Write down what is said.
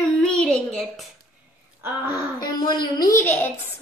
Meeting it. And when you meet it, it's